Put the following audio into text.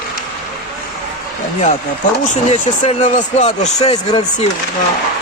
Понятно. Порушення чисельного складу, 6 гравців на.